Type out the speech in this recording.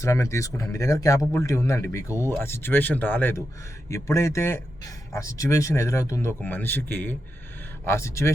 మేము తీసుకుంటాం. మీ దగ్గర క్యాపబిలిటీ ఉందండి, మీకు ఆ సిచ్యువేషన్ రాలేదు. ఎప్పుడైతే ఆ సిచ్యువేషన్ ఎదురవుతుందో ఒక మనిషికి, ఆ సిచ్యువేషన్.